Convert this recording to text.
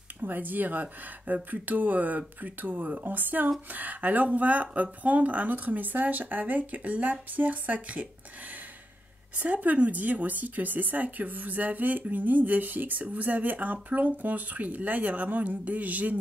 On va dire plutôt ancien. Alors on va prendre un autre message avec la pierre sacrée. Ça peut nous dire aussi que c'est ça, que vous avez une idée fixe, vous avez un plan construit. Là, il y a vraiment une idée géniale.